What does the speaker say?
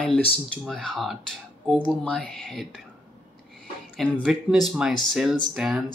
Listen to my heart over my head and witness my cells dance.